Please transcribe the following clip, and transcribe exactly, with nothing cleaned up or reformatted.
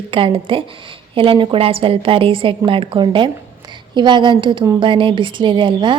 ಕಾಣುತ್ತೆ. ಎಲ್ಲನೂ ಕೂಡ ಸ್ವಲ್ಪ ರೀಸೆಟ್ ಮಾಡಿಕೊಂಡೆ. ಇವಾಗಂತೂ ತುಂಬಾ ಬಿಸಿಲಿದೆ ಅಲ್ವಾ.